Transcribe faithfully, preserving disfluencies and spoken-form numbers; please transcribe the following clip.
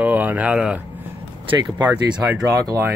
On how to take apart these hydraulic lines.